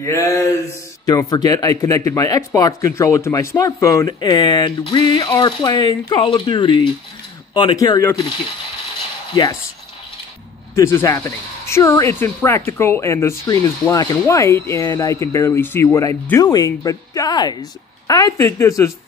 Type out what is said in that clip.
Yes! Don't forget, I connected my Xbox controller to my smartphone, and we are playing Call of Duty on a karaoke machine. Yes. This is happening. Sure, it's impractical and the screen is black and white and I can barely see what I'm doing, but guys, I think this is